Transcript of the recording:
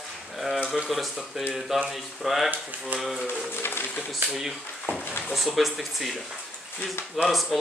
Використати даний проект в якихось своїх особистих цілях. І зараз.